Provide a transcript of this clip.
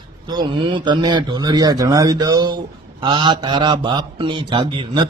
તો હું તને ઢોલરિયા જણાવી દઉં, આ તારા બાપની જાગીર નથી.